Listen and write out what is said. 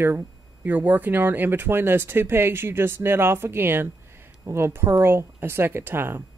Your working yarn in between those two pegs you just knit off again. I'm going to purl a second time.